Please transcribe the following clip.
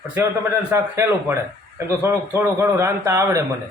પણ સેવ ટમેટાનું શાક સહેલું પડે. એમ તો થોડુંક થોડું ઘણું રાંધતા આવડે મને.